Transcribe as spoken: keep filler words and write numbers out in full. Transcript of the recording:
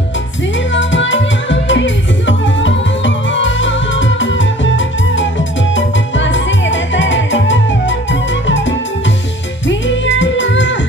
Selamanya besok. Masih Teteh. Biarlah.